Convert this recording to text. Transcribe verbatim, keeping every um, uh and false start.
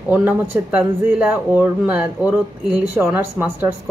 ওর নাম হচ্ছে তানজিলা। ওর ওরও ইংলিশে অনার্স মাস্টার্স।